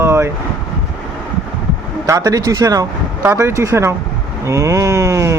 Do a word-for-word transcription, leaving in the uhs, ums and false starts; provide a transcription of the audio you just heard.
তাড়াতাড়ি চুষে নাও, তাড়াতাড়ি চুষে নাও। হুম।